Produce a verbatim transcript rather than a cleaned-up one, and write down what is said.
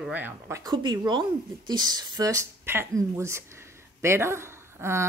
Around. I could be wrong that this first pattern was better. Um,